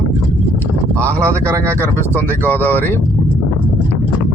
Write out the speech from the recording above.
ఆహ్లాదకరంగా కనిపిస్తుంది గోదావరి.